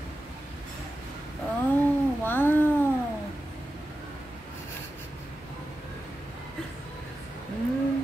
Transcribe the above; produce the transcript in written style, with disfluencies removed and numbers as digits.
Oh, wow.